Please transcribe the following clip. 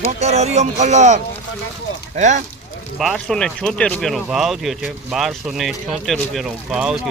76 Hariom colour હે. 1276 રૂપિયાનો ભાવ થયો છે. 1276 રૂપિયાનો ભાવ થયો.